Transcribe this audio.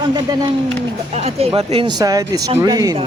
Ang ganda ng ate. But inside is green. Ang ganda.